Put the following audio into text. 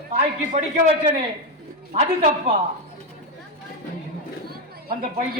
ஆக்கி படிக்க வச்சனே, அது தப்பா? அந்த பையன்.